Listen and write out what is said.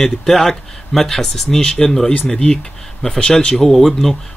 بتاعك، ما تحسسنيش ان رئيس ناديك ما فشلش هو وابنه.